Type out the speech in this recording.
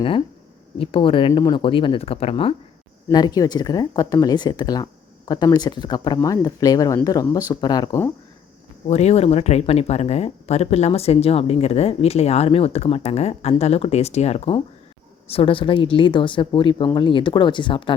இப்போ ஒரு 2-3 கொதி வந்ததுக்கப்புறமா நறுக்கி வச்சுருக்கிற கொத்தமல்லியை சேர்த்துக்கலாம். கொத்தமல்லி சேர்த்ததுக்கப்புறமா இந்த ஃப்ளேவர் வந்து ரொம்ப சூப்பராக இருக்கும். ஒரே ஒரு முறை ட்ரை பண்ணி பாருங்கள். பருப்பு இல்லாமல் செஞ்சோம் அப்படிங்கிறத வீட்டில் யாருமே ஒத்துக்க மாட்டாங்க. அந்த அளவுக்கு டேஸ்டியாக இருக்கும். சுட சுட இட்லி, தோசை, பூரி, பொங்கல்னு எது கூட வச்சு சாப்பிட்டாலும்.